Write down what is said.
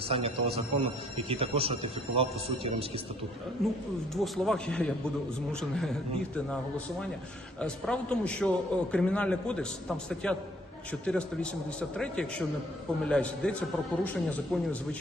Того закону, який також ратифікував, по суті, Римський статут. Ну, в двох словах, я буду змушений бігти на голосування. Справа в тому, що Кримінальний кодекс, там стаття 483, якщо не помиляюсь, йдеться про порушення законів звичаїв.